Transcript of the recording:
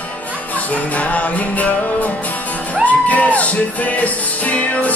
So now you know to get shit-faced, steal the